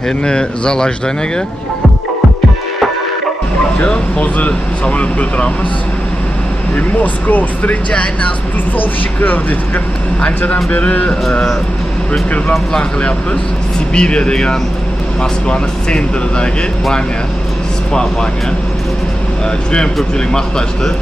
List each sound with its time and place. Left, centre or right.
0.2 s speech: left
3.8 s speech: left
6.7 s speech: left
8.7 s speech: left
10.4 s speech: left
13.9 s speech: left
20.3 s speech: centre